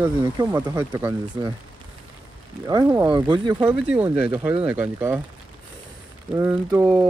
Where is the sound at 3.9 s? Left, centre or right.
Centre.